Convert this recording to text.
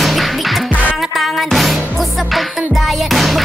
Bitbit at tanga-tangan ko sa pagtandayan.